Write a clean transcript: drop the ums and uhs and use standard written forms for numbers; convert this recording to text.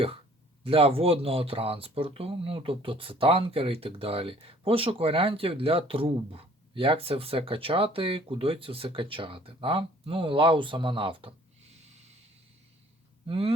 Для водного транспорту, ну, тобто це танкери і так далі. Пошук варіантів для труб. Як це все качати, куди це все качати. Да? Ну, Лагус, сама нафта.